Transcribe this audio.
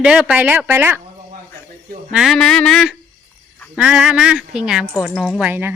เด้อไปแล้วไปแล้ว มามามา มาละมาพี่งามกอดน้องไว้นะคะ